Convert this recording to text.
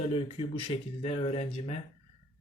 Öyküyü bu şekilde öğrencime.